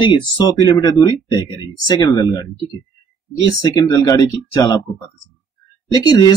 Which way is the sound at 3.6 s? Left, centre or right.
Centre.